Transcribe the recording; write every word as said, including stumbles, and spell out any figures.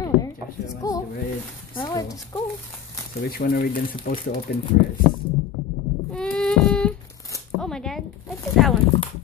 To school. Joshua wants to wear it. I went to school. So which one are we gonna supposed to open first? Mm. Oh my dad, I did that one.